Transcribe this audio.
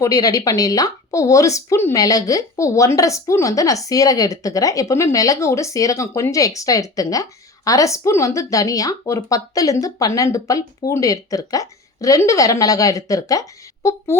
பொடி ரெடி பண்ணிடலாம். இப்போ 1 ஸ்பூன் மிளகு, இப்போ 1.5 ஸ்பூன் வந்து நான் சீரகம் எடுத்துக்கிறேன். எப்போவுமே மிளகு விட சீரகம் கொஞ்சம் எக்ஸ்ட்ரா எடுத்துங்க. அரை ஸ்பூன் வந்து தனியா, ஒரு 10லேருந்து 12 பல் பூண்டு எடுத்திருக்கேன். 2 வர மிளகாய் எடுத்திருக்கேன். இப்போ